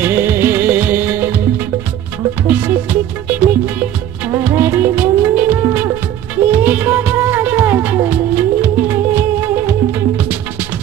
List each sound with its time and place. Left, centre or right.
0.0 s music: right
2.4 s music: right